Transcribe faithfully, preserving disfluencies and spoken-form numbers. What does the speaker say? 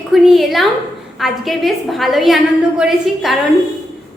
এক্ষুনি এলাম। আজকে বেশ ভালোই আনন্দ করেছি, কারণ।